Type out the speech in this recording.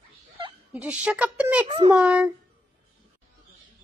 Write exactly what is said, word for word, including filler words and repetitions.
You just shook up the mix, Mar.